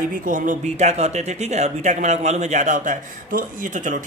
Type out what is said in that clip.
को हम लोग बीटा कहते थे, ठीक है, और बीटा का मान आपको मालूम है ज़्यादा होता है, तो ये तो चलो।